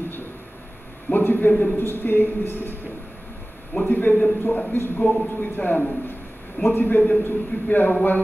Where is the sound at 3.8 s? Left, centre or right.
Left.